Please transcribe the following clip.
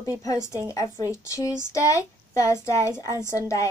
I'll be posting every Tuesday, Thursdays and Sunday.